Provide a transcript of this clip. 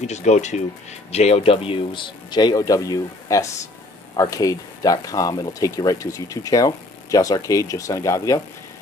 Can just go to jowsarcade.com. It'll take you right to his YouTube channel, Jows Arcade, Joe Senigaglia.